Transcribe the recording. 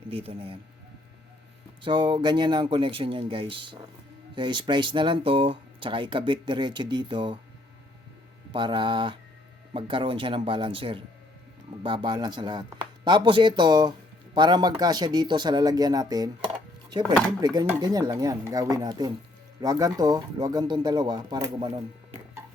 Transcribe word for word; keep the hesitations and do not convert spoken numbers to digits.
Dito na yan. So, ganyan na ang connection yan, guys. So, splice na lang to, tsaka ikabit diretso dito para magkaroon siya ng balancer. Magbabalance na lahat. Tapos ito, para magkasya dito sa lalagyan natin, syempre, syempre, ganyan, ganyan lang yan. Gawin natin. Luwagan to, luwagan tong dalawa para gumanon.